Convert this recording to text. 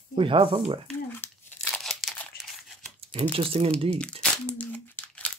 We have, haven't we? Yeah. Interesting indeed.